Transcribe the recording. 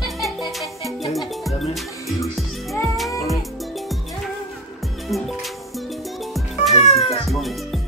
Modificaciones.